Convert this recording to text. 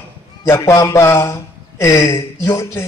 Ya kwamba yote.